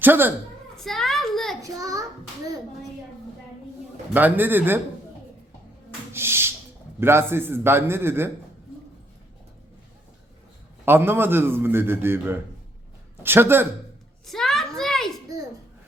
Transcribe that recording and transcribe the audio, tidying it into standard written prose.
Çadır. Çalı. Çalı. Ben ne dedim? Şşt, biraz sessiz. Ben ne dedim? Anlamadınız mı ne dediğimi? Çadır. Çadır.